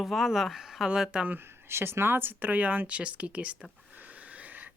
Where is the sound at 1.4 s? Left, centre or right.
Right.